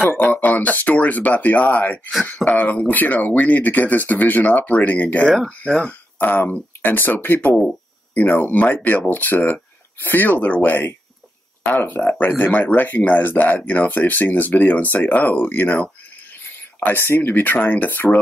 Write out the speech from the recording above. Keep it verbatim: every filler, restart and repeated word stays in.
on, on stories about the eye. Uh, you know, we need to get this division operating again. Yeah, yeah. Um, and so people, you know, might be able to feel their way out of that, right? Mm-hmm. They might recognize that, you know, if they've seen this video and say, oh, you know, I seem to be trying to throw